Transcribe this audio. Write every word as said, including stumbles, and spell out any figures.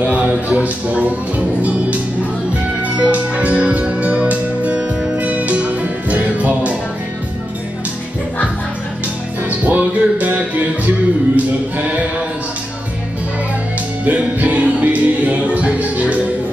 I just don't know. Grandpa has wandered back into the past, then paint me a picture.